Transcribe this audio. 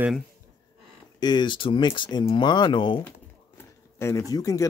Is to mix in mono, and if you can get